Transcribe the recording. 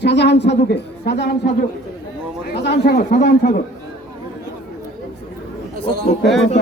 Shahjahan সাজুকে, Shahjahan Saju, Shahjahan Sagar, Shahjahan Sagar.